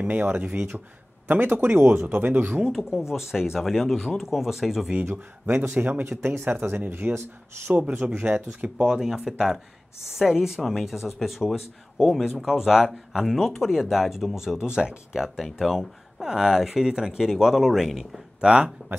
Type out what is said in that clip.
Meia hora de vídeo. Também estou curioso, estou vendo junto com vocês, avaliando junto com vocês o vídeo, vendo se realmente tem certas energias sobre os objetos que podem afetar serissimamente essas pessoas ou mesmo causar a notoriedade do Museu do Zec, que até então é cheio de tranqueira igual a da Lorraine, tá? Mas